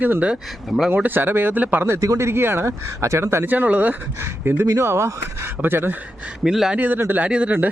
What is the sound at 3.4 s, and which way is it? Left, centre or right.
Speech, right.